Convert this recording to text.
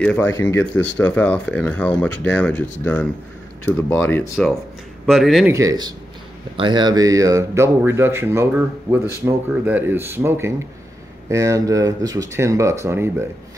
If I can get this stuff off and how much damage it's done to the body itself. But in any case, I have a double reduction motor with a smoker that is smoking, and this was 10 bucks on eBay.